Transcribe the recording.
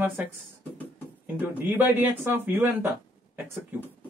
Inverse x into d by dx of u ఎంత? X cube.